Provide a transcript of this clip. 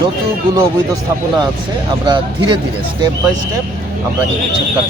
যতগুলো অবৈধ স্থাপনা আছে আমরা ধীরে ধীরে step by step আমরা এই উচ্ছেদ কার্য।